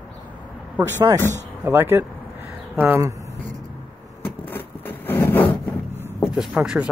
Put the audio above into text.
Works nice. I like it. Just punctures